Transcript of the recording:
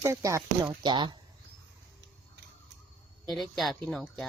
จ้าจ้าพี่น้องจ๋า นี่เลยจ้าพี่น้องจ๋า